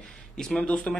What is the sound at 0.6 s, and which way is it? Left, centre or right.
Speech, left.